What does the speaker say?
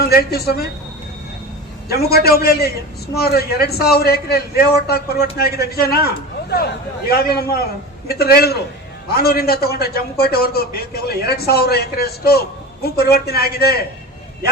ಒಂದು ಹೇಳ್ತೀವಿ ಸ್ವಾಮಿ, ಜಮ್ಮಕೋಟೆ ಹೋಬಳಿಯಲ್ಲಿ ಸುಮಾರು 2000 ಎಕರೆ ಲೇಔಟ್ ಆಗಿ ಪರಿವರ್ತನೆ ಆಗಿದೆ, ನಿಜನಾ? ಈಗಾಗಲೇ ನಮ್ಮ ಮಿತ್ರರು ಹೇಳಿದ್ರು, ಮಾನೂರಿಂದ ತಗೊಂಡ್ರೆ ಜಮ್ಮಕೋಟೆವರೆಗೂ ಕೇವಲ 2000 ಎಕರೆಯಷ್ಟು ಭೂ ಪರಿವರ್ತನೆ ಆಗಿದೆ.